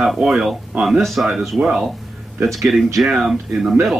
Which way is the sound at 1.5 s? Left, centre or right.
Right.